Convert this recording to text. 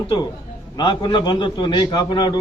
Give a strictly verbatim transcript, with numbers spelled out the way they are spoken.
నాకున్న బంధుత్వం నేను కాపునాడు.